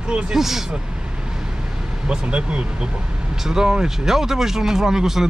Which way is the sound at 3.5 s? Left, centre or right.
Centre.